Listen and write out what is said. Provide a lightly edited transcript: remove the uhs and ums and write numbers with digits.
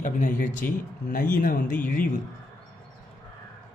அப்படின்னா இகழ்ச்சி, நைனா வந்து இழிவு.